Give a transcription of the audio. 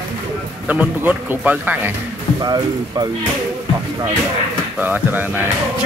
តែមុនប្រកួតគ្រូបើខ្លាំងហ៎? បើអស់ច្រើនដែរ។ បើអស់ច្រើនដែរ។